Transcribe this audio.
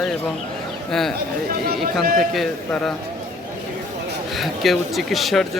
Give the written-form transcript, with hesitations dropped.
এবং এখান থেকে তারা কেউ চিকিৎসার জন্য।